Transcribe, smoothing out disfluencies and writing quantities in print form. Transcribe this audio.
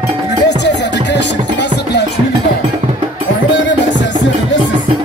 University of Education, Kumasi Branch, Winneba. Ɔhene yere Mercy Asiedu, Mrs.